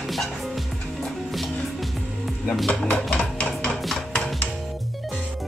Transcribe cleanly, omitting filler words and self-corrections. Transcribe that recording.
Lambot na.